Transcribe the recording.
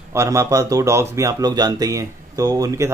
और हमारे पास दो डॉग्स भी आप लोग जानते ही हैं, तो उनके साथ।